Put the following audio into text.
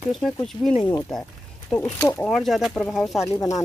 कि उसमें कुछ भी नहीं होता है, तो उसको और ज़्यादा प्रभावशाली बनाने।